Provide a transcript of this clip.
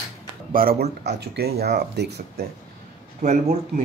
12 volt आ चुके हैं, यहाँ आप देख सकते हैं 12 वोल्ट।